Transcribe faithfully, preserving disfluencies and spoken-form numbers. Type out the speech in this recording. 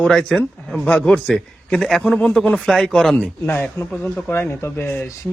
উড়াইছেন বা ঘুরছে, কিন্তু এখনো পর্যন্ত কোনো ফ্লাই করাননি? না, এখনো পর্যন্ত করাইনি, তবে।